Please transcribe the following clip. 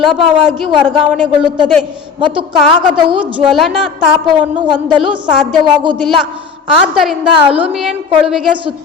ಸುಲಭವಾಗಿ ವರ್ಗಾವಣೆಗೊಳ್ಳುತ್ತದೆ ಮತ್ತು ಕಾಗದವು ಜ್ವಲನ ತಾಪವನ್ನು ಹೊಂದಲು ಸಾಧ್ಯವಾಗುವುದಿಲ್ಲ. ಆದ್ದರಿಂದ ಅಲ್ಯೂಮಿನಿಯಂ ಕೊಳವೆಗೆ.